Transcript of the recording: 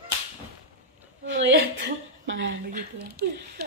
Oh, ya tuh. Nah, begitu.